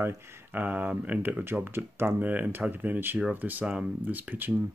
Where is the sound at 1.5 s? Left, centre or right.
Right.